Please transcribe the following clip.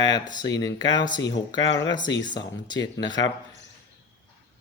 419 469 แล้วก็ 427 นะครับ